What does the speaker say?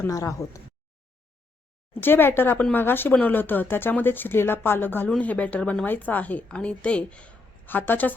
करणार आहोत. जे बॅटर आपण मगाशी बनवलं होतं त्याच्यामध्ये चिरलेला पालक घालून हे बॅटर बनवायचं आहे आणि ते हाताच्या.